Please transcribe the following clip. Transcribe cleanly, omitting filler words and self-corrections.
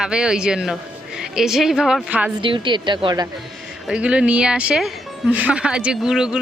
খাবে ওই জন্য এসেই বাবার ফার্স্ট ডিউটি এটা করা, ওইগুলো নিয়ে আসে মা, যে গুঁড়োগুলো।